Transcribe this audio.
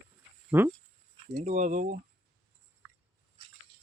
હમ? ઝીંડવા જોવો.